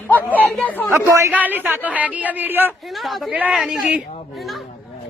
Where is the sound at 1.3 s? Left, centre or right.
Right.